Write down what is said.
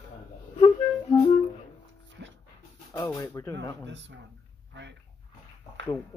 Oh wait, we're doing that one. This one, right? The